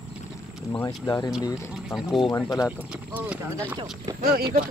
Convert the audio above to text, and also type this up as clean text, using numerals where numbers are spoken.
May mga isda rin dito. Kangkungan pala to. Oh, ikot.